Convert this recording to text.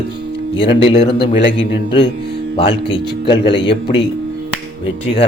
இரண்டிலிருந்தும் விலகி நின்று வாழ்க்கை சிக்கல்களை எப்படி வெற்றிகர.